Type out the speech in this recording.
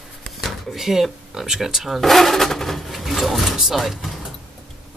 Over here, I'm just going to turn the computer onto the side.